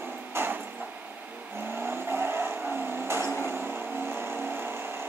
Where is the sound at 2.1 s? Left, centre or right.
Right.